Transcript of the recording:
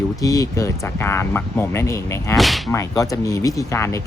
วที่เกิดจากการหมักหมมนั่นเองนะฮะใหม่ก็จะมีวิธีการใน